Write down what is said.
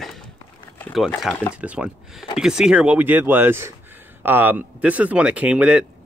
Go and tap into this one. You can see here what we did was, this is the one that came with it.